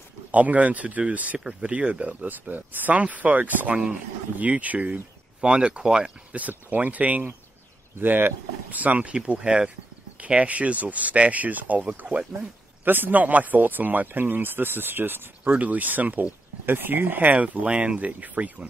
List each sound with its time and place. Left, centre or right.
0.3 s speech: right
2.2 s speech: right; by 6.1 s centre
6.3 s speech: right
12.8 s speech: right
15.5 s speech: right